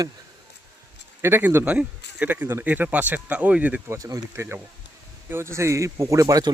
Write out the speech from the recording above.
এটা কিন্তু নয়, এটা কিন্তু নয়, এটার পাশেরটা ওই যে দেখতে পাচ্ছেন, ওই দিকটায় যাবো। এ হচ্ছে সেই পুকুরে পাড়ে চলে।